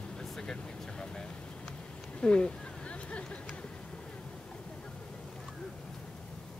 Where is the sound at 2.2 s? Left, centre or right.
Left.